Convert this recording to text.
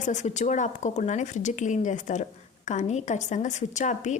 అసలు స్విచ్ కూడా ఆపుకోకుండానే fridge clean చేస్తారు. కానీ ఖచ్చితంగా స్విచ్ ఆపి.